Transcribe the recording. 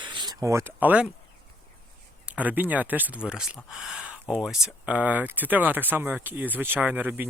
От. Але робінія теж тут виросла. Ось. Цвіте вона так само, як і звичайна робінія.